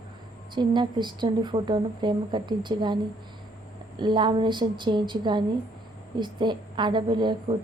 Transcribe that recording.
చిన్న కృష్ణుడి ఫోటోను ఫ్రేమ్ కట్టించి కానీ, లామినేషన్ చేయించి కానీ ఇస్తే ఆడపిల్లలకు.